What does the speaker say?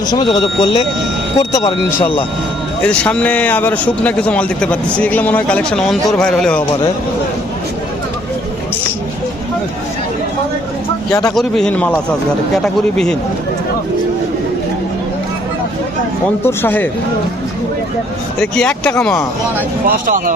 সময় যোগাযোগ করলে করতে পারেন ইনশাল্লাহ। এই যে সামনে আবার শুকনা কিছু মাল দেখতে পাচ্ছি, এগুলো মনে হয় কালেকশন অন্তর ভাইয়ের হলে হওয়া পারে। ক্যাটাগরিবিহীন মাল আছে আজকে, ক্যাটাগরিবিহীন। অন্তর সাহেব, এটা কি 1 টাকা মা? 5 টাকা।